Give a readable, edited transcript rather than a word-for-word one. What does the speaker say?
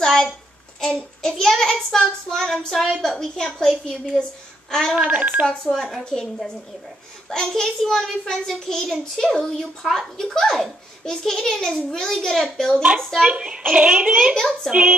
Side. And if you have an Xbox One, I'm sorry, but we can't play for you because I don't have Xbox One or Caden doesn't either. But in case you want to be friends with Caden too, you could. Because Caden is really good at building stuff and he built some.